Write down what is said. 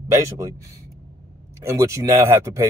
basically, in which you now have to pay